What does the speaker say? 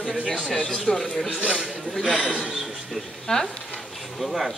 Разрешают стороны расставлять. А? Была.